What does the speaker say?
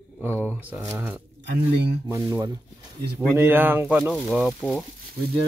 Oo, sa Anling. Manual. Is Muna yang ano, gwapo. Pwede.